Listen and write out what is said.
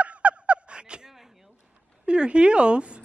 Can I grab my heels? Your heels?